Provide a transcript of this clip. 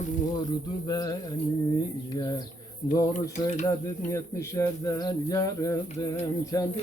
Vurdu beni. Doğru söyledim, 70 yerden yarıldım kendi.